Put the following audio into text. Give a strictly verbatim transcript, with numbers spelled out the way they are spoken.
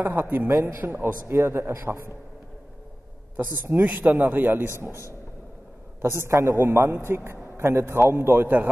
Hat die Menschen aus Erde erschaffen. Das ist nüchterner Realismus. Das ist keine Romantik, keine Traumdeuterei.